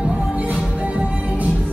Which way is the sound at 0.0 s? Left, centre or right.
Right.